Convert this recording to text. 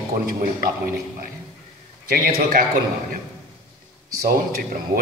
គុណជាមួយនឹង10មួយនេះបាទអញ្ចឹងយើងធ្វើការគុណមក0.6។